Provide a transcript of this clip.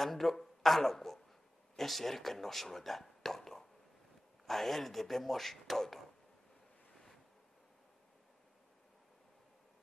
Algo, es Él que nos lo da todo. A Él debemos todo.